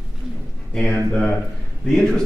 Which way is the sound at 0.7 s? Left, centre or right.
Centre.